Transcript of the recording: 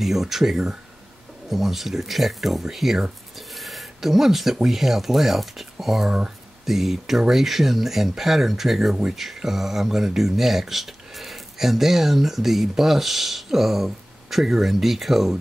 Trigger, the ones that are checked over here. The ones that we have left are the duration and pattern trigger, which I'm going to do next, and then the bus trigger and decode.